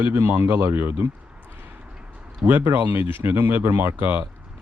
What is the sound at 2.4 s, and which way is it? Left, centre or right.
Speech, right.